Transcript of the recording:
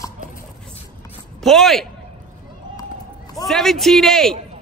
Point. 17-8.